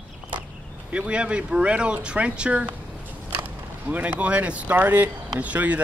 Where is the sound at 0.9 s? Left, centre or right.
Right.